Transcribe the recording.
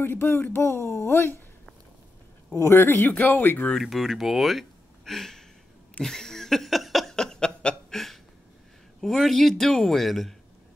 Rudy Booty Boy. Where are you going, Rudy Booty Boy? What are you doing?